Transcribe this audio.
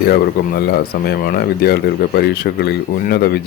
അധ്യാപകർക്കും നല്ല സമയമാണ്. വിദ്യാർത്ഥികൾക്ക് പരീക്ഷകളിൽ ഉന്നത വിജയം.